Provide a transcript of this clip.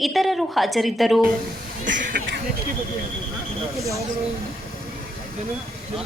ಇತರರು ಹಾಜರಿದ್ದರು. ಸೇಫ್ಟಿ ಬಗ್ಗೆ. ಯಾವಾಗಲೂ.